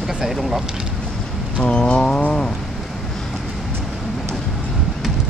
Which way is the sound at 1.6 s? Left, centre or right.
Centre.